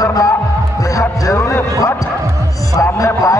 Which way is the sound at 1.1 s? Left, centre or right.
Left.